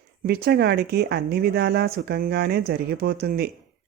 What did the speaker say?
బిచ్చగాడికి అన్ని విధాలా సుఖంగానే జరిగిపోతుంది.